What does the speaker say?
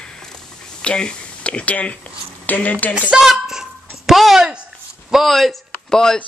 Dun, dun, dun, dun, dun, dun, dun. Stop! Pause! Pause! Pause.